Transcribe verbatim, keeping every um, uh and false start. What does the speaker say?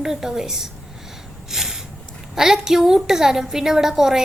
കേട്ടോ ഗൈസ്, നല്ല ക്യൂട്ട് സാധനം. പിന്നെ ഇവിടെ കുറേ.